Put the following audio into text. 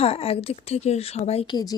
একদিক থেকে সবাইকে।